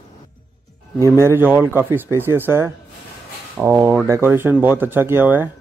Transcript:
ये marriage hall काफ़ी spacious है और डेकोरेशन बहुत अच्छा किया हुआ है।